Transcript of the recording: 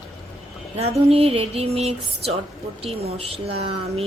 রাঁধুনি রেডিমিক্স চটপটি মশলা আমি।